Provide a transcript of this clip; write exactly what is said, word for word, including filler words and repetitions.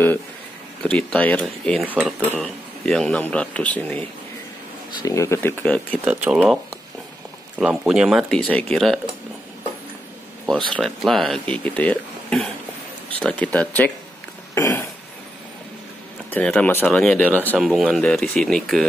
Grid tie inverter yang enam ratus ini, sehingga ketika kita colok lampunya mati. Saya kira koslet lagi gitu ya. Setelah kita cek, ternyata masalahnya adalah sambungan dari sini ke